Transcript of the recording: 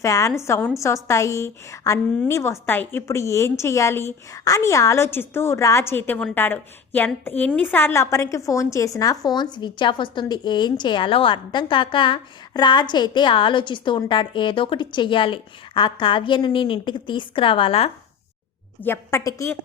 Fan sounds వస్తాయి, అన్నీ వస్తాయి. ఇప్పుడు ఏం చెయ్యాలి అని ఆలోచిస్తూ రాజ్ అయితే ఉంటాడు. ఎన్నిసార్లు అపర్ణకి ఫోన్ చేసినా phone switch off వస్తుంది. ఏం చేయాలో అర్థం కాక రాజ్ అయితే ఆలోచిస్తూ ఉంటాడు. ఏదో ఒకటి చెయ్యాలి, ఆ కావ్యను నేను ఇంటికి తీసుకురావాలా? ఎప్పటికీ.